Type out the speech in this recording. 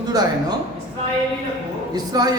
ఆయన ఇశ్రాయేలీయులకు.